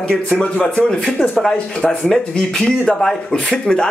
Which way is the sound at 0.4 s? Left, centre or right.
Centre.